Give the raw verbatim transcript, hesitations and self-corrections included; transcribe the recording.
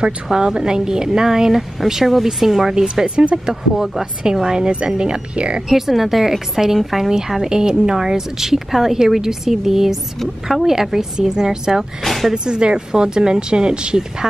For twelve ninety-nine. I'm sure we'll be seeing more of these, but it seems like the whole Glossier line is ending up here. Here's another exciting find. We have a NARS cheek palette here. We do see these probably every season or so, but this is their full dimension cheek palette.